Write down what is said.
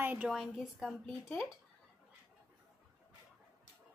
My drawing is completed.